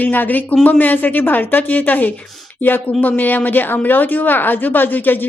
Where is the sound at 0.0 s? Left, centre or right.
Left.